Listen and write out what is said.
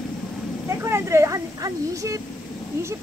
Second hand에 한 20, 20.